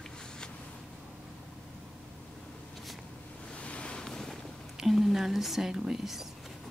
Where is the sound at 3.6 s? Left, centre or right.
Left.